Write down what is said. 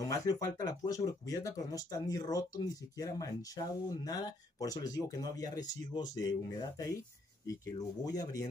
Nomás le falta la pura sobrecubierta, pero no está ni roto, ni siquiera manchado, nada. Por eso les digo que no había residuos de humedad ahí y que lo voy abriendo.